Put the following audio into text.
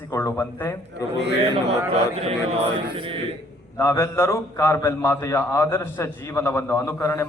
ಕೊಳ್ಳುವಂತೆ ಪ್ರಭುವೇ, ನಮ್ಮ ಪ್ರಾರ್ಥನೆಯನ್ನು ಆಲಿಸಿರಿ. ನಾವೆಲ್ಲರೂ ಕಾರ್ಮೆಲ್ ಮಾತೆಯ ಆದರ್ಶ ಜೀವನವನ್ನು ಅನುಕರಣೆ.